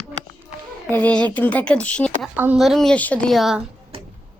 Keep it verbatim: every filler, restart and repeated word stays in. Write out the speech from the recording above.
Ne diyecektim? Bir dakika düşüneyim. Anlarım yaşadı ya.